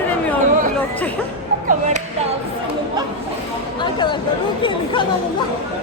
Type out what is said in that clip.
Bilemiyorum vlog çek. Kamerayı da aldı sonunda. Arkadaşlar, Rukiye'nin kanalına.